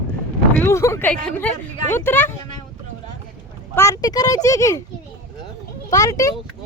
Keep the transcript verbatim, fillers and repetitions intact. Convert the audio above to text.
अयो, काय करणार? उतरा. पार्टी करायची की पार्टी?